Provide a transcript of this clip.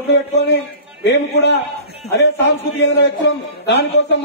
పెట్టుకొని మేము కూడా అదే సాంస్కృతిక వ్యక్తులం. దానికోసం.